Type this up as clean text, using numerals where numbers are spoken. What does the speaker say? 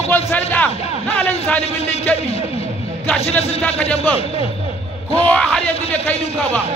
Dogon sarƙa na Alhaji Sani Birnin Kebbi, gashi na sun taka damban, kowa har yanzu bai kai duka ba.